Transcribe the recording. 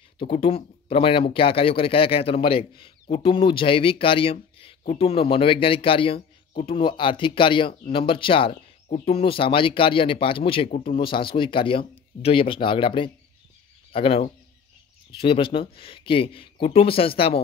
તો કુટુંબ પ્રમાણેના મુખ્ય આ કાર્યો કરે કયા કયા? તો નંબર 1, કુટુંબનું જૈવિક કાર્ય, કુટુંબનું મનોવૈજ્ઞાનિક કાર્ય, કુટુંબનું આર્થિક કાર્ય. નંબર 4, કુટુંબનું સામાજિક કાર્ય અને પાંચમું છે કુટુંબનું સાંસ્કૃતિક કાર્ય. જોઈએ પ્રશ્ન આગળ આપણે આગળનો શું છે પ્રશ્ન કે કુટુંબ સંસ્થામાં.